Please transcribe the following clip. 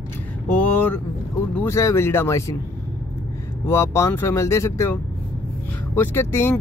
और दूसरा है वेलिडामाइसिन, वो आप 500 ml दे सकते हो। उसके 3